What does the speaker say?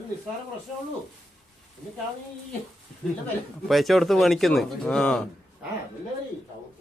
നിസ്സാര പ്രശ്നമുള്ളൂ. എന്നിട്ടാണ് ഈ പൈസ കൊടുത്ത് മേണിക്കുന്നു. ആ. ആ, അതല്ലേ.